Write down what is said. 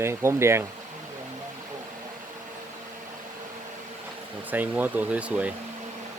พรมแดง ใส่งัวตัวสวยๆ